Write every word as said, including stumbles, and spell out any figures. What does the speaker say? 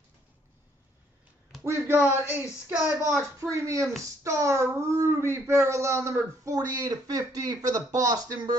We've got a Skybox Premium Star Ruby Parallel numbered forty-eight of fifty for the Boston Bruins.